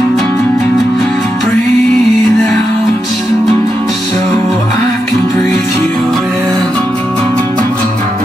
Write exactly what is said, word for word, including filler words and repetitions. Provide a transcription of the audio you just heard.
Breathe out so I can breathe you in.